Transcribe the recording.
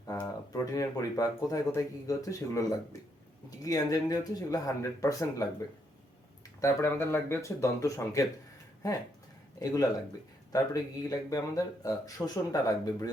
প্রোটিনের পরিপাক কোথায় কোথায় কী কী হচ্ছে সেগুলো লাগবে, কী কী এনজাইম দিয়ে হচ্ছে সেগুলো 100% লাগবে। তারপরে আমাদের লাগবে হচ্ছে দন্ত সংকেত, হ্যাঁ, এগুলো লাগবে। তারপরে কি কি লাগবে আমাদের? শোষণটা লাগবে।